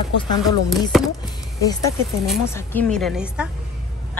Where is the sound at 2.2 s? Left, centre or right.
Centre.